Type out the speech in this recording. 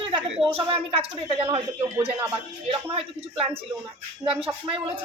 যাতে পৌরসভায় আমি কাজ করি এটা যেন হয়তো কেউ বোঝে না বা কিছু এরকম হয়তো কিছু প্ল্যান ছিল না, কিন্তু আমি সবসময় বলেছি।